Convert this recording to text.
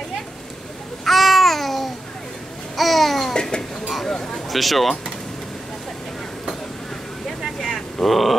Fait chaud, hein?